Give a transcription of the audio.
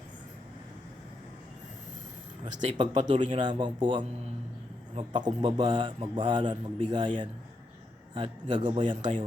Basta ipagpatuloy nyo lamang po ang magpakumbaba, magmahalan, magbigayan at gagabayan kayo.